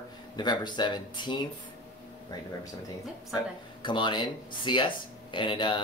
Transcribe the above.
November 17th. Right, November 17th. Yep, Sunday. Come on in, see us, and